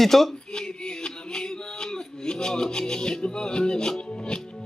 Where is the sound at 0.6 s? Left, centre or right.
Left.